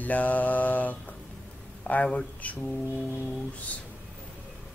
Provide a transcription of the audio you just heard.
Luck, I would choose.